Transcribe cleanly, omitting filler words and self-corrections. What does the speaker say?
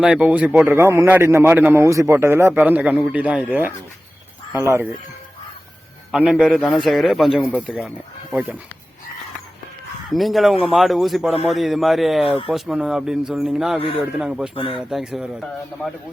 தான் இப்போ ஊசி போட்டிருக்கோம். முன்னாடி இந்த மாடு நம்ம ஊசி போட்டதில் பிறந்த கண்ணுக்குட்டி தான் இது. நல்லா இருக்கு. அண்ணன் பேர் தனசேகர், பஞ்சங்குப்பத்துக்காரங்க. ஓகேண்ணா. நீங்களும் உங்கள் மாடு ஊசி போடும் போது இது மாதிரி போஸ்ட் பண்ணணும் அப்படின்னு சொன்னீங்கன்னா வீடியோ எடுத்து நாங்கள் போஸ்ட் பண்ணுவோம். Thanks. இந்த மாட்டுக்கு.